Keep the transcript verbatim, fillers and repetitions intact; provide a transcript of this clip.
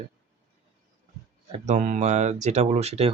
একদম যেটা বলবো সেটাই।